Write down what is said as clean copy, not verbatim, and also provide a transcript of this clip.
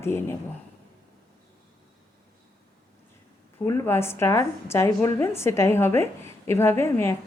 দিয়ে নেব। ফুল বা স্টার যাই বলবেন সেটাই হবে। এভাবে আমি।